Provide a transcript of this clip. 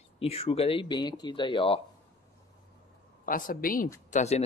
Enxuga aí bem aqui daí, ó. Passa bem trazendo.